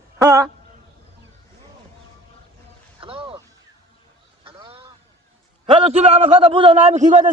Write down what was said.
হ্যাঁ হ্যালো, তুমি আমার কথা বুঝো না, আমি কি কথা।